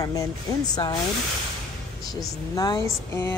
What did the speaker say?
Inside, which is nice and